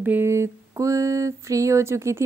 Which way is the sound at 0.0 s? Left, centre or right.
Right.